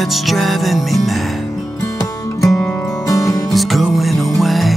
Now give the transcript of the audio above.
That's driving me mad is going away.